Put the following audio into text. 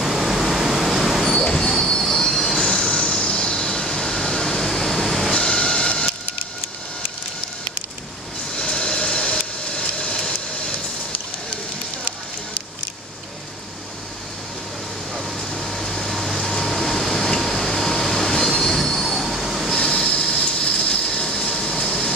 (no speech)